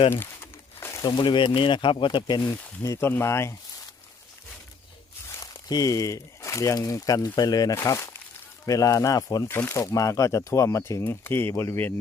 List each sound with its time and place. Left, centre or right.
0.8 s a sound: left
1.0 s speech: left
3.0 s speech: left
5.4 s speech: left
7.8 s speech: left
8.6 s speech: left